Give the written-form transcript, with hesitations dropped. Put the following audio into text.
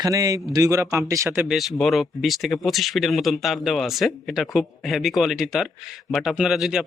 এখানে এই দুই গোড়া পাম্পটির সাথে বেশ বড় 20 থেকে 25 ফিটের মতন তার দেওয়া আছে। এটা খুব হেভি কোয়ালিটির তার। বাট আপনারা যদি